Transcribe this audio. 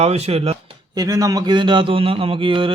ആവശ്യമില്ല. ഇനി നമുക്ക് ഇതിന്റെ അകത്തുനിന്ന് നമുക്ക് ഈ ഒരു